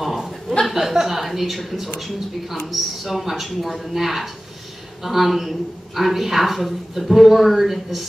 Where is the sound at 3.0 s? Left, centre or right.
Centre.